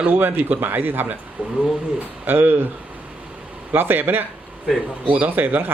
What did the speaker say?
รู้ไหมมันผิดกฎหมายที่ทำเนี่ย ผมรู้พี่ เออ เราเสพไหมเนี่ย เสพครับ โอ้ทั้งเสพทั้ง